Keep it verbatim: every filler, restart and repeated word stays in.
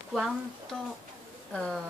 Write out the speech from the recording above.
Quanto eh,